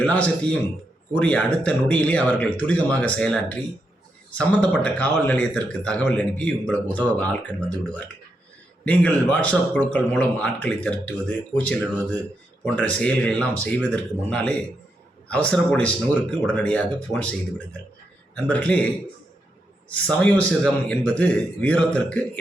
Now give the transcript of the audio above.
விலாசத்தையும் கூறிய அடுத்த நொடியிலே அவர்கள் துரிதமாக செயலாற்றி சம்பந்தப்பட்ட காவல் நிலையத்திற்கு தகவல் அனுப்பி உங்களுக்கு உதவ ஆட்கள் வந்து விடுவார்கள். நீங்கள் வாட்ஸ்அப் குழுக்கள் மூலம் ஆட்களை திரட்டுவது, கூச்சலிடுவது போன்ற செயல்கள் எல்லாம் செய்வதற்கு முன்னாலே அவசர போலீஸ் 100க்கு உடனடியாக ஃபோன் செய்து விடுங்கள். நண்பர்களே, சமயோசிதம் என்பது வீரத்திற்கு.